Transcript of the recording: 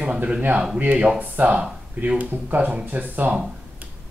만들었냐? 우리의 역사 그리고 국가 정체성.